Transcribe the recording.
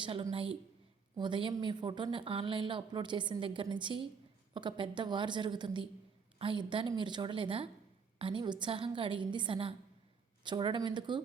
ఉన్నాయి. ఉదయం మీ ఫోటోని ఆన్లైన్లో అప్లోడ్ చేసిన దగ్గర నుంచి ఒక పెద్ద వార్ జరుగుతుంది. ఆ యుద్ధాన్ని మీరు చూడలేదా అని ఉత్సాహంగా అడిగింది సనా. చూడడం ఎందుకు?